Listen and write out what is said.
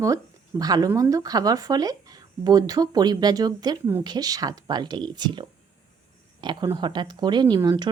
ভালো মন্দ খাবার ফলে বৌদ্ধ পরিব্রাজকদের মুখের স্বাদ পাল্টে গিয়েছিল। এখন হঠাৎ করে নিমন্ত্রণ।